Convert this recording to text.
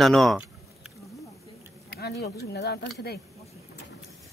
Nano. Ani rok tu sumna ta se dei.